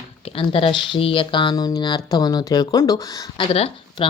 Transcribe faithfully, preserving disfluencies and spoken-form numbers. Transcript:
ಅಂತಾರಾಷ್ಟ್ರೀಯ ಕಾನೂನಿನ ಅರ್ಥವನ್ನು ತಿಳ್ಕೊಂಡು ಅದರ.